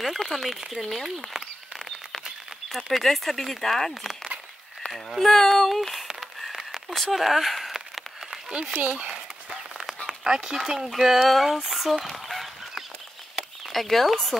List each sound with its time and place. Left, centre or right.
0.2 s speech: centre
2.7 s speech: centre
6.9 s a sound: centre
8.5 s speech: centre
8.7 s speech: right
10.0 s speech: centre